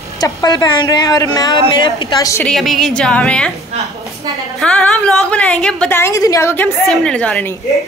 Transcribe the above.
चप्पल पहन रहे हैं और मैं और मेरे पिताश्री अभी कहीं जा रहे हैं। हाँ, व्लॉग बनाएंगे, बताएंगे दुनिया को कि हम सिम लेने जा रहे नहीं।